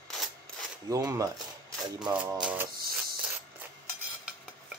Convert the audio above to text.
4枚あります。